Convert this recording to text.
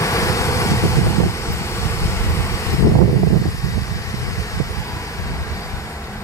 (no speech)